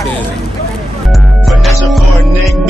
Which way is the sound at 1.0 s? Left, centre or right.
Centre.